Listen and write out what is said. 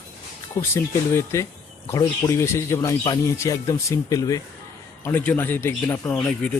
খুব সিম্পল ওয়েতে ঘরের পরিবেশে যেমন আমি বানিয়েছি, একদম সিম্পল ওয়ে। অনেকজন আছে, দেখবেন আপনারা অনেক ভিডিও।